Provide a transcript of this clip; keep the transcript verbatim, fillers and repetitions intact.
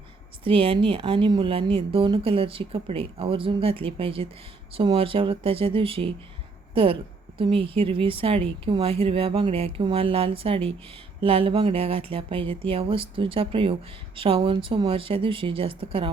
स्त्रियांनी आणि मुलांनी दोन कलरची कपडे आवर्जून घातली पाहिजेत. सोमवारच्या व्रताच्या दिवशी तर तुम्ही हिरवी साडी किंवा हिरव्या बांगड्या किंवा लाल साडी, लाल बांगड्या घातल्या पाहिजेत. या वस्तूंचा प्रयोग श्रावण सोमवारच्या दिवशी जास्त करावा.